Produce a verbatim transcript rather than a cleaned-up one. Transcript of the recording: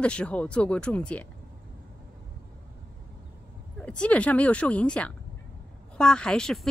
的时候做过重剪，基本上没有受影响，花还是非。